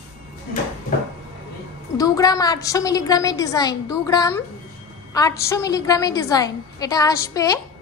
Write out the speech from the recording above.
2 গ্রাম 800 মিলিগ্রামের design, 2 গ্রাম 800 মিলিগ্রামের design. এটা আসবে।